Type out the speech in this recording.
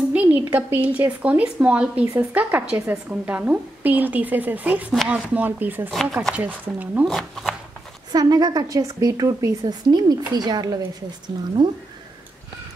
నీట్గా పీల్ చేసుకొని స్మాల్ పీసెస్గా కట్ చేసేసుకుంటాను. పీల్ తీసేసేసి స్మాల్ స్మాల్ పీసెస్గా కట్ చేస్తున్నాను. సన్నగా కట్ చేసి బీట్రూట్ పీసెస్ని మిక్సీ జార్లో వేసేస్తున్నాను.